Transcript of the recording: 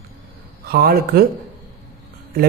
ஹாலுக்கு.